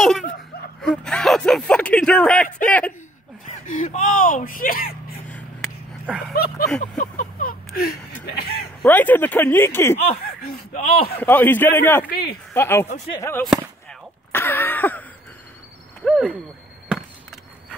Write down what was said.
That was a fucking direct hit! Oh, shit! Right to the Kaniki! Oh, oh. Oh, he's getting up. Me. Uh-oh. Oh, shit, hello. Ow. Woo.